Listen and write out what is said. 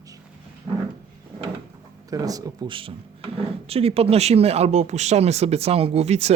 Teraz opuszczam. Czyli podnosimy albo opuszczamy sobie całą głowicę.